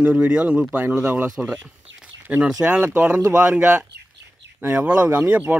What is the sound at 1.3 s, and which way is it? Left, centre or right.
Speech, centre.